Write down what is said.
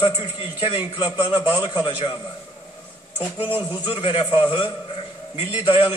Atatürk ilke ve inkılaplarına bağlı kalacağıma, toplumun huzur ve refahı, milli dayanışma.